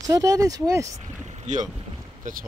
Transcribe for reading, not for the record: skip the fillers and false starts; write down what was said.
So that is west. Yeah, that's